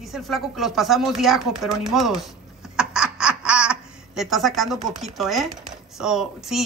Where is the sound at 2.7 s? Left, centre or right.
Centre.